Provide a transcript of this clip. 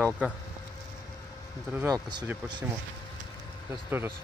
Жалко. Дрожалка, судя по всему. Сейчас тоже.